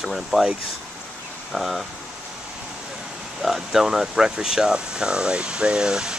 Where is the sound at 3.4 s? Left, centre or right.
Centre.